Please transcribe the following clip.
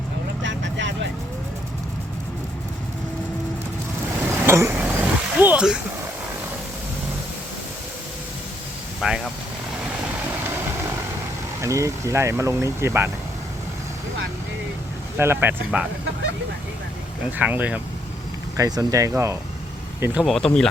รับจ้างตัดหญ้าด้วย ไปครับ อันนี้กี่ไร่มาลงนี้กี่บาทเนี่ย ไร่ละ80 บาท ทั้งครั้งเลยครับ ใครสนใจก็เห็นเขาบอกว่าต้องมีหลัก